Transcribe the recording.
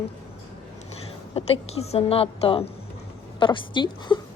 Отакі занадто прості.